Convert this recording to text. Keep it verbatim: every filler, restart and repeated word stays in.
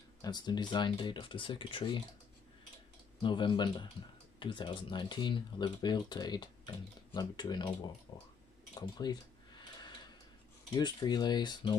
That's the design date of the circuitry, November two thousand nineteen, the build date, and number two in overall complete. Used relays, no.